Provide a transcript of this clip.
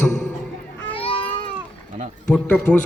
పొట్ట.